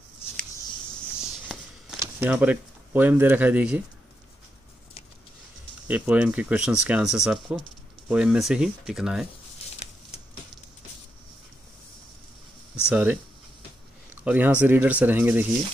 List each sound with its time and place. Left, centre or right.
1.5 s a sound: centre
2.0 s speech: centre
5.9 s speech: centre
12.8 s speech: centre
14.2 s speech: centre